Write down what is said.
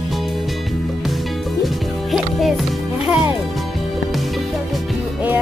He hit his head because of you.